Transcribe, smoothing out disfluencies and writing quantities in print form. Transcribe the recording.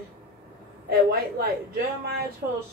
A white light. Jeremiah told.